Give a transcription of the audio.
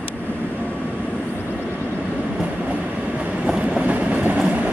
(no speech)